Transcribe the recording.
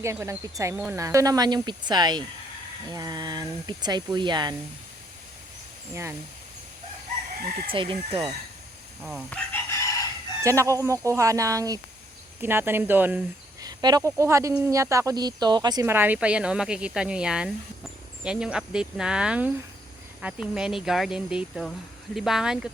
Lagyan ko ng pitsay muna. Ito naman yung pitsay. Ayan, pitsay po yan. Ayan. Yung pitsay din to. Oh. Diyan ako kumukuha ng tinatanim doon. Pero kukuha din yata ako dito kasi marami pa yan. Oh, makikita nyo yan. Yan yung update ng ating mini garden dito. Libangan ko.